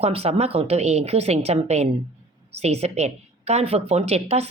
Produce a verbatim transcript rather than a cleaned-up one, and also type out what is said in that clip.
ความสามารถของตัวเองคือสิ่งจำเป็น สี่สิบเอ็ด การฝึกฝนจิตใต้ส